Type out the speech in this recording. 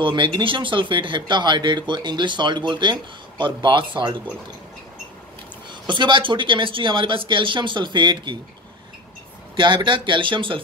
तो magnesium sulphate heptahydrate को English salt बोलते हैं और बाथ सॉल्ट बोलते हैं। उसके बाद छोटी केमिस्ट्री हमारे पास कैल्शियम सल्फेट की क्या है बेटा, कैल्शियम।